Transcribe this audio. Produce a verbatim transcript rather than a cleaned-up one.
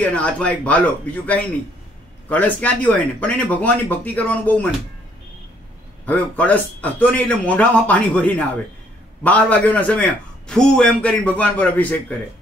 અને હાથમાં એક ભાલો, બીજું કંઈ નહીં. કળશ ક્યાંથી હોય એને? પણ એને ભગવાનની ભક્તિ કરવાનું બહુ મન. હવે કળશ હતો નહીં એટલે મોઢામાં પાણી ભરીને આવે. બાર વાગ્યાના સમયે ફૂ એમ કરીને ભગવાન પર અભિષેક કરે.